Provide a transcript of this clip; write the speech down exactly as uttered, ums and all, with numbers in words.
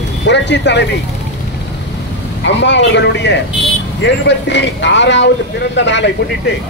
புரட்சி தலைவி அம்மா அவர்களுடைய எழுபத்தி ஆறாவது பிறந்த நாளை முன்னிட்டு.